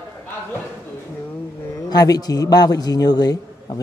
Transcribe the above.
Hai vị trí, ba vị trí nhớ ghế.